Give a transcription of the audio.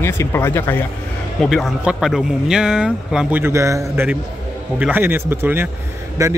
Simple aja kayak mobil angkot pada umumnya. Lampu juga dari mobil lain ya sebetulnya. Dan di